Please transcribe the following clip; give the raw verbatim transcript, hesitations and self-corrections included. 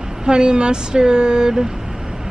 Honey mustard.